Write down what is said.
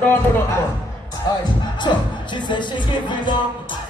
Don't do nothing, man. Alright, so she said she giving up.